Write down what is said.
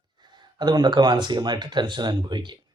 അതുകൊണ്ടൊക്കെ മാനസികമായിട്ട് ടെൻഷൻ അനുഭവിക്കുക.